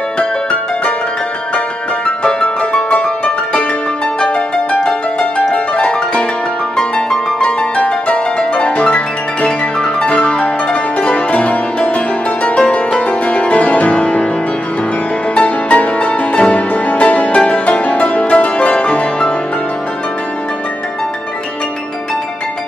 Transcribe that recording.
(no speech)